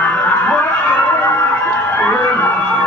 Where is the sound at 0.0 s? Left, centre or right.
Centre.